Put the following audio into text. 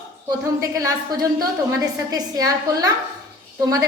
প্রথম থেকে লাস্ট পর্যন্ত তোমাদের সাথে শেয়ার করলাম। তোমাদের।